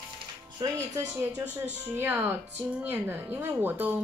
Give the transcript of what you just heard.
所以这些就是需要经验的，因为我都。